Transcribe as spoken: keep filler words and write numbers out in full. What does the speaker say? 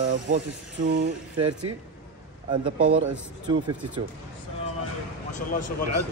Volt is two thirty and the power is two fifty-two. ما شاء الله شغل عدل.